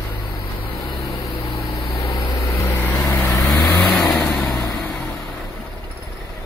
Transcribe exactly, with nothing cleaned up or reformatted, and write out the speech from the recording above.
(no speech)